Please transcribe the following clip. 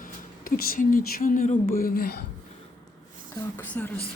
Тут ще нічого не робили. Так, зараз.